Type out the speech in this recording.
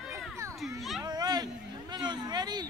All right, your minnows ready?